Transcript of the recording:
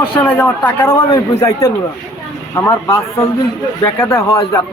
সমস্যা নাই যে আমার টাকার অভাবে আমি যাইতে না। আমার বাচ্চা যদি বেকায়দা হয় যে।